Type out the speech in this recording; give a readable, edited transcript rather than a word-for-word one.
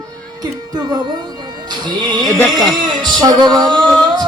কিন্তু বাবা, ভগবান।